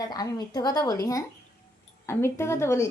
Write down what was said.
আমি মিথ্যে কথা বলি? হ্যাঁ, আমি মিথ্যে কথা বলি?